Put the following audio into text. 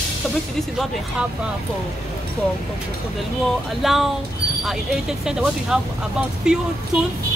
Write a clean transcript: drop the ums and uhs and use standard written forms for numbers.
So briefly, this is what we have for the Luo Lango in Heritage Center. What we have about few tools.